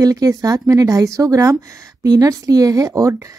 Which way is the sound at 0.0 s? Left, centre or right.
Right.